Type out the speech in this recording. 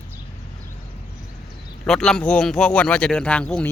รถลำโพงพ่ออ้วนว่าจะเดินทางพรุ่งนี้